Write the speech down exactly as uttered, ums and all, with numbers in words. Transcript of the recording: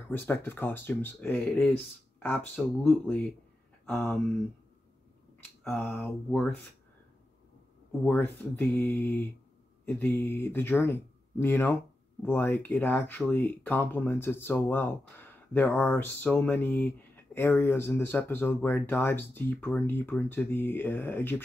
Respective costumes. It is absolutely um, uh, worth worth the the the journey, you know? Like, it actually complements it so well. There are so many areas in this episode where it dives deeper and deeper into the uh, Egyptian.